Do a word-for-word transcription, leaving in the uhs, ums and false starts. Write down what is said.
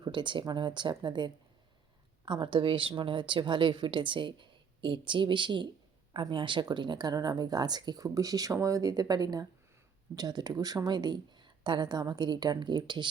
ফুটেছে মনে হচ্ছে আপনাদের? আমার তো বেশ মনে হচ্ছে ভালোই ফুটেছে। এর চেয়ে বেশি আমি আশা করি না, কারণ আমি গাছকে খুব বেশি সময়ও দিতে পারি না। যতটুকু সময় দিই তারা তো আমাকে রিটার্ন গিফট।